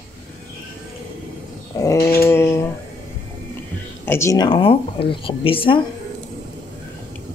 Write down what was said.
ادينا اهو الخبيزه.